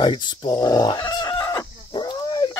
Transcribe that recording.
Right spot. Right.